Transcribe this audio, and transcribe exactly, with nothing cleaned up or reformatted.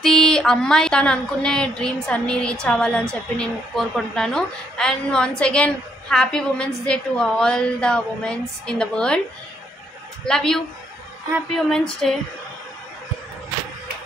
ప్రతి అమ్మాయి తను అనుకునే డ్రీమ్స్ అన్నీ రీచ్ అవ్వాలని చెప్పి నేను కోరుకుంటున్నాను. And once again, happy Women's Day to all the womens in the world. Love you. Happy Women's Day.